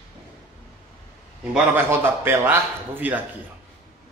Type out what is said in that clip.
Embora vai rodapé lá, eu vou virar aqui, ó.